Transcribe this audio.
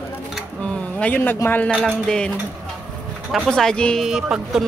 Ngayon nagmahal na lang din. Tapos aji pagtun.